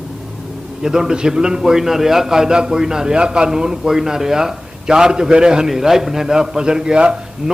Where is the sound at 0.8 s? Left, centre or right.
Centre.